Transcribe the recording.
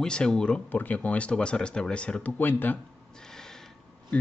Muy seguro, porque con esto vas a restablecer tu cuenta.